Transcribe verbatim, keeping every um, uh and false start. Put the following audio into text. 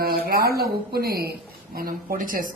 రాళ్ల ఉప్పుని మనం పొడి చేసుకుందాం.